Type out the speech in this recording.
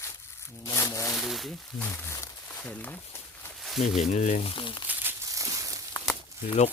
มองดูสิ เห็นไหม ไม่เห็นเลย ลก